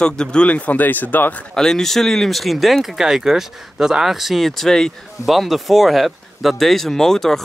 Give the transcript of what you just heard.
Ook de bedoeling van deze dag. Alleen nu zullen jullie misschien denken, kijkers, dat aangezien je twee banden voor hebt, dat deze motor